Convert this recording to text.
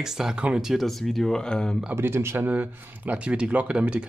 Da, kommentiert das Video, abonniert den Channel und aktiviert die Glocke, damit ihr